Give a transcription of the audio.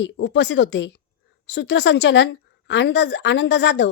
उपस्थित होते. सूत्रसंचालन आनंद जाधव.